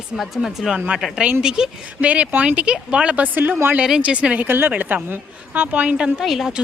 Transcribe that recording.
మధ్య మధ్యలో అనమాట. ట్రైన్ దిగి వేరే పాయింట్కి వాళ్ళ బస్సుల్లో వాళ్ళు అరేంజ్ చేసిన వెహికల్లో వెళతాము. ఆ పాయింట్ అంతా ఇలా.